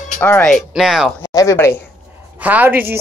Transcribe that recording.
Alright, now, everybody, how did you